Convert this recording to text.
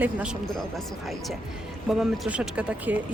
W naszą drogę, słuchajcie, bo mamy troszeczkę takie.